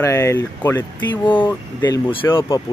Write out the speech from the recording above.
El colectivo del Museo Popular.